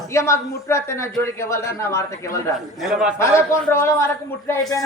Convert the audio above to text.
ఇక మాకు ముట్టు వస్తే నా జోలికి ఎవరు రారు, నా వార్తకి ఎవరు రారు. 11 రోజుల వరకు ముట్టు అయిపోయిన.